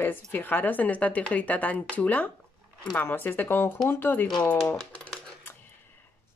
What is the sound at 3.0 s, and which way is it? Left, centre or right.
A woman's voice, left.